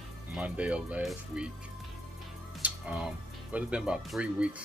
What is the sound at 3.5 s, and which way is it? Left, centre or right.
Speech, right.